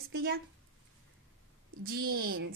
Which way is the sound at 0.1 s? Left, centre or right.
Right.